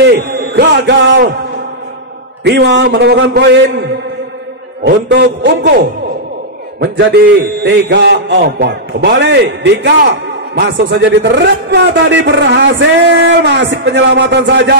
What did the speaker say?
Gagal. Bima mendapatkan poin untuk Umko menjadi 3-4. Kembali Dika masuk saja di terima tadi berhasil, masih penyelamatan saja.